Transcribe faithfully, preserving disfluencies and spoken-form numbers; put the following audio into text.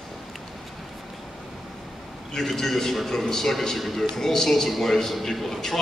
You could do this from equivalent circuits, you can do it from all sorts of ways, and people have tried.